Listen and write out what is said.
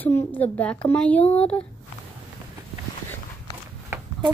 To the back of my yard.